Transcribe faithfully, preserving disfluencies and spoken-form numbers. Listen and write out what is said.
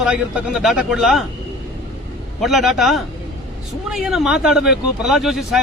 ಆಗಿರ್ತಕ್ಕಂಥ data ಕೊಡ್ಲಾ? ಕೊಡ್ಲಾ data? ಸುಮ್ಮನೆ ಏನೋ ಮಾತಾಡಬೇಕು. ಪ್ರಹ್ಲಾದ್ ಜೋಶಿ ಸಾಹೇಬ್.